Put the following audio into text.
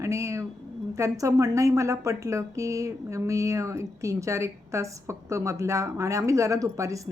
आणि त्यांचं म्हणणंही मला पटलं की मी 3-4 एक तास फक्त मधला आणि आम्ही जरा दुपारीच.